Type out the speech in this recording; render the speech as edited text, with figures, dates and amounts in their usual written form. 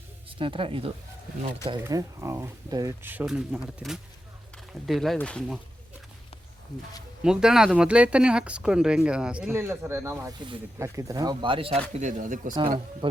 ಸ್ನೇಹಿತರೆ, ಇದು ನೋಡ್ತಾ ಇದ್ದೀನಿ, ಡೈರೆಕ್ಟ್ ಶೋ ನಿಮ್ಗೆ ಮಾಡ್ತೀನಿ. ಅಡ್ಡಿಲ್ಲ. ಇದಕ್ಕೆ ಮುಗ್ದಣ ಅದು ಮೊದಲೇ ಇತ್ತ, ನೀವು ಹಾಕಿಸ್ಕೊಂಡ್ರಿ ಹೆಂಗೆ? ಇಲ್ಲ ಇಲ್ಲ ಸರ್, ನಾವು ಹಾಕಿದ್ದು ಇದಕ್ಕೆ. ಹಾಕಿದ್ರ? ನಾವು ಭಾರಿ ಶಾರ್ಪ್ ಇದೆ ಇದು, ಅದಕ್ಕೋಸ್ಕರ.